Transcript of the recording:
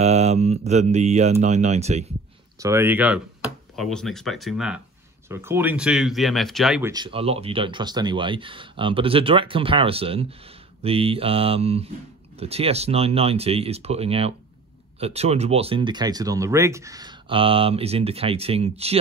Than the 990. So there you go. I wasn't expecting that. So according to the MFJ, which a lot of you don't trust anyway, but as a direct comparison, the TS990 is putting out at 200 watts indicated on the rig, is indicating